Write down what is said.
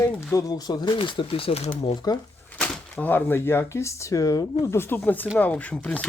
До 200 гривень, 150 грамовка. Гарна якість, ну, доступна ціна, в общем, в принципі.